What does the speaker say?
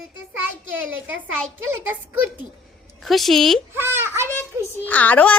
এটা সাইকেল, এটা সাইকেল, এটা স্কুটি। খুশি? হ্যাঁ, অনেক খুশি। আরো।